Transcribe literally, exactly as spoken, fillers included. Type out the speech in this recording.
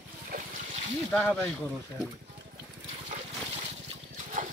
কি দাহাদাহি করো।